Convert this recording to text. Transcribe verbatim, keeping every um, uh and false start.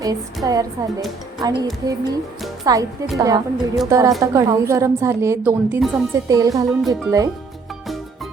Paste तयार झाले आणि इथे मी साहित्य दिले, आपण व्हिडिओ. तर आता कढई गरम झाली आहे, दोन तीन चमचे तेल घालून घेतलंय.